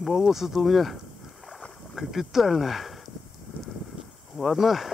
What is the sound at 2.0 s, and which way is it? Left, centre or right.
Speech, centre.